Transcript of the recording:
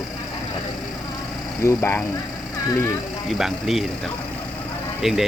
นะครับ อยู่บางพลีอยู่บางพลีนะครับ เองเด